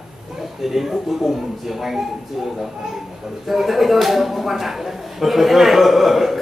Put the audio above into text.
Thì đến phút cuối cùng chị Hồng Anh cũng chưa dám khẳng định là có được. Thôi, thôi, thôi, không quan trọng nữa. Nhưng mà thế này.